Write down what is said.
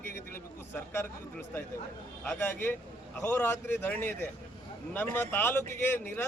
ತಿಳಿಬೇಕು, ಸರ್ಕಾರಕ್ಕೆ ತಿಳಿಸ್ತಾ ಇದ್ದೇವೆ. ಹಾಗಾಗಿ ಅಹೋರಾತ್ರಿ ಧರಣಿ ಇದೆ. ನಮ್ಮ ತಾಲೂಕಿಗೆ.